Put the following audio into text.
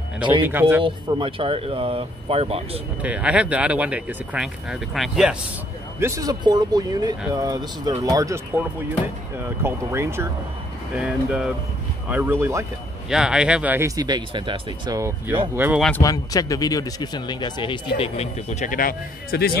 And the whole thing comes up. For my firebox. Okay, I have the other one that is a crank. I have the crank one. Yes. This is a portable unit. Yeah. This is their largest portable unit called the Ranger, and I really like it. Yeah, I have a Hasty Bake. It's fantastic. So, you know, whoever wants one, check the video description link. That's a Hasty Bake link to go check it out. So this